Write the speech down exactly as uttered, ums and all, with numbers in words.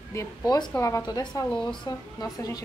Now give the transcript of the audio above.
Depois que eu lavar toda essa louça, nossa, gente,